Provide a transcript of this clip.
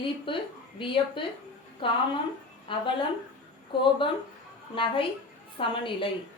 சிரிப்பு, வியப்பு, காமம், அவலம், கோபம், நகை, சமநிலை.